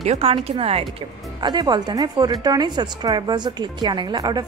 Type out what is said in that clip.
Video കാണിക്കുന്നതായിരിക്കും. അതേപോലെ തന്നെ four returning subscribers click ചെയ്യുകയാണെങ്കിൽ അവിടെ